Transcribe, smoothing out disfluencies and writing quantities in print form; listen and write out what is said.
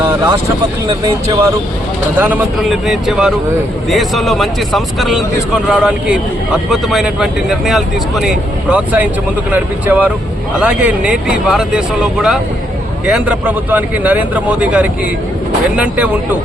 రాష్ట్రపతులు నిర్ణయించేవారు, ప్రధానమంత్రులు నిర్ణయించేవారు. దేశంలో మంచి సంస్కరణలను తీసుకొని రావడానికి అద్భుతమైనటువంటి నిర్ణయాలు తీసుకొని ప్రోత్సహించి ముందుకు నడిపించేవారు. అలాగే నేటి భారతదేశంలో కూడా కేంద్ర ప్రభుత్వానికి నరేంద్ర మోదీ గారికి వెన్నంటే ఉంటూ.